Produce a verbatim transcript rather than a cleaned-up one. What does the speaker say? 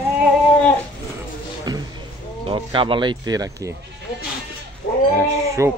Só caba leiteira aqui. É show.